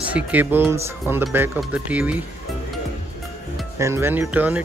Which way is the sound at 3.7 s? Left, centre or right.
Centre.